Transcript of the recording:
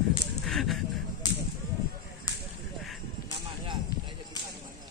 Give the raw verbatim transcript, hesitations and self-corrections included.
Namanya, saya suka namanya.